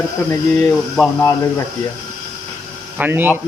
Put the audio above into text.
करण्याची भावना अलग राहते. आणि.